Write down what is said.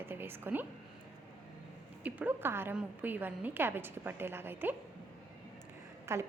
అయితే వేసుకొని ఇప్పుడు కారం, ఉప్పు ఇవన్నీ క్యాబేజీకి పట్టేలాగైతే కలిపి.